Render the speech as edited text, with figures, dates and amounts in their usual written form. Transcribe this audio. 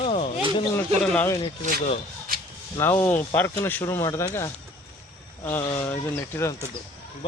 ಇದನ್ನು ಕೂಡ ನಾವೇ ನೆಟ್ಟಿರೋದು. ನಾವು ಪಾರ್ಕನ್ನು ಶುರು ಮಾಡಿದಾಗ ಇದನ್ನು ನೆಟ್ಟಿರೋಂಥದ್ದು.